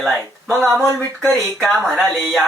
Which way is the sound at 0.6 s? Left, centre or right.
Right.